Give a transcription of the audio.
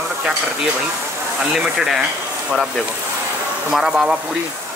मतलब क्या कर रही है भाई, अनलिमिटेड है। और अब देखो तुम्हारा बाबा पूरी।